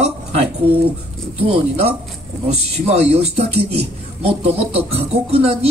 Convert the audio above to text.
はい、こう殿にな、この島義武にもっともっと過酷な任